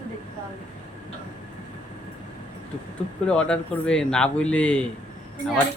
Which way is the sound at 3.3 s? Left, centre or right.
Centre.